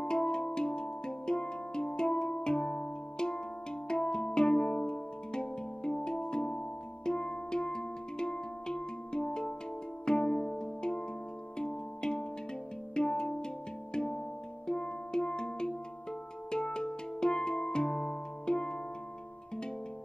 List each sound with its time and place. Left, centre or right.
0.0 s music: centre